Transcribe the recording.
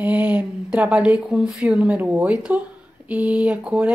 Trabalhei com o fio número 8 e a cor